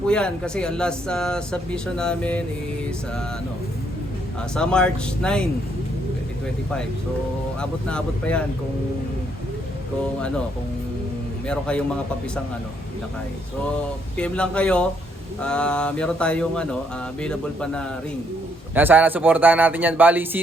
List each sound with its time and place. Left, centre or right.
0.1 s speech: centre
4.5 s speech: centre
7.6 s speech: centre
10.2 s speech: centre
11.4 s speech: centre
14.2 s a man's voice: centre